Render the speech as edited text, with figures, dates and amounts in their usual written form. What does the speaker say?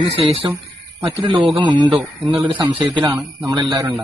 ശേഷം മറ്റൊരു ലോകമുണ്ടോ എന്നുള്ളൊരു സംശയത്തിലാണ് നമ്മളെല്ലാവരും ഉണ്ടാവുക.